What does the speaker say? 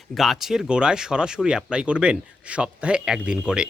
গাছের গোড়ায় সরাসরি অ্যাপ্লাই করবেন সপ্তাহে একদিন করে।